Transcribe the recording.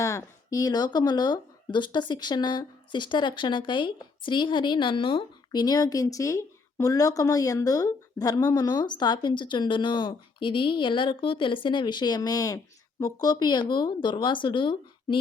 ఈ లోకములో దుష్టశిక్షణ శిష్టరక్షణకై శ్రీహరి నన్ను వినియోగించి ముల్లోకములయందు ధర్మమును స్థాపించుచుండును. ఇది ఎల్లరకు తెలిసిన విషయమే. ముక్కోపియగు దుర్వాసుడు.